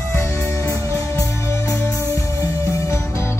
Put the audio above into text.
(no speech)